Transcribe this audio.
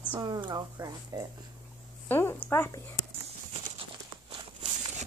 I'll crack it. Crack it.